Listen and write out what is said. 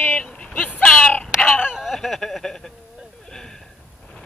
Besar.